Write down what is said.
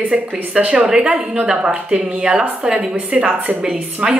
È questa, c'è un regalino da parte mia. La storia di queste tazze è bellissima. Io